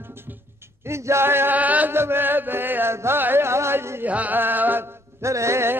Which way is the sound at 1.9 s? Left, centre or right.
Right.